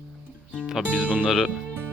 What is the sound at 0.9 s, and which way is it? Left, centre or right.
Speech, centre.